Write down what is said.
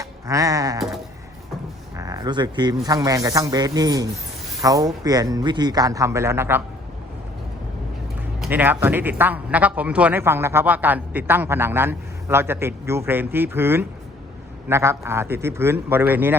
รู้สึกทีมช่างแมนกับช่างเบสนี่เขาเปลี่ยนวิธีการทำไปแล้วนะครับ นี่นะครับ ตอนนี้ติดตั้งนะครับ ผมทวนให้ฟังนะครับ ว่าการติดตั้งผนังนั้น เราจะติด U-frame ที่พื้น นะครับติดที่พื้นบริเวณนี้นะ